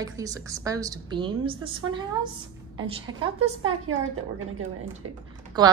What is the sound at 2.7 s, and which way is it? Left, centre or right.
Speech, centre.